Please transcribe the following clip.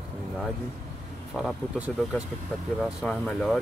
Oportunidade. Falar para o torcedor que as expectativas são as melhores.